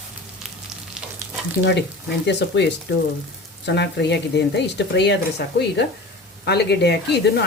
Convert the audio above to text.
ನೋಡಿ, ಮೆಂತ್ಯ ಸೊಪ್ಪು ಎಷ್ಟು ಚೆನ್ನಾಗಿ ಫ್ರೈ ಆಗಿದೆ ಅಂತ. ಇಷ್ಟು ಫ್ರೈ ಆದರೆ ಸಾಕು. ಈಗ ಆಲೂಗೆಡ್ಡೆ ಹಾಕಿ ಇದನ್ನು.